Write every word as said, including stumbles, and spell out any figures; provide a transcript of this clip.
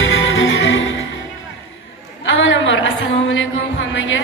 Avvalambor assalomu alaykum hammaga.